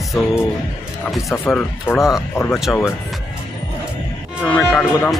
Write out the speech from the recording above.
सो अभी सफ़र थोड़ा और बचा हुआ है। मैं काठगोदाम